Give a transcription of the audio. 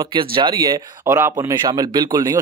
Case जारी है और आप उनमें शामिल बिल्कुल नहीं हो।